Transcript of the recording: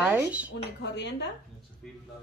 Fleisch. Un de Koriander. Nich soo väl Fleesch.